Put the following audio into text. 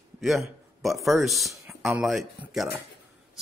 Yeah, but first, I'm like, gotta.